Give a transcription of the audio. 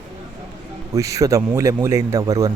ವಿಶ್ವದ ಮೂಲೆ ಮೂಲೆಯಿಂದ ಬರುವಂಥ.